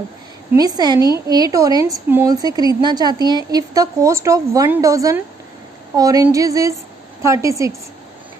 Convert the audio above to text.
Miss Annie 8 orange mall से खरीदना चाहती हैं। If the cost of 1 dozen oranges is 36।